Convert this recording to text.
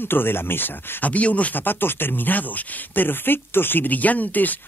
De la mesa había unos zapatos terminados, perfectos y brillantes.